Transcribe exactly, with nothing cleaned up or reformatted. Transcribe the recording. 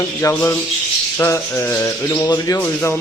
Yavruların da e, ölüm olabiliyor. O yüzden.